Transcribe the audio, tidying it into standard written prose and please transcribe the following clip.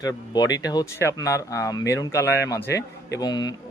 এটার বডিটা হচ্ছে আপনার মেরুন কালারের মাঝে এবং